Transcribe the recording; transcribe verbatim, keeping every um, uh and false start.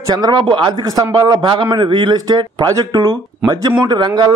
చంద్రబాబు ఆర్థిక స్తంభాల్లో భాగమైన real estate ప్రాజెక్టులు, మద్యం వంటి రంగాల్లో.